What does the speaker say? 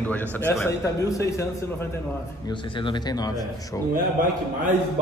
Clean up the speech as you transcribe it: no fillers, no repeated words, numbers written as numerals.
Hoje essa bicicleta. Essa aí tá 1.699. 1.699, é. Show. Não é a bike mais